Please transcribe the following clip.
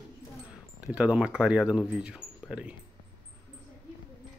Vou tentar dar uma clareada no vídeo. Pera aí.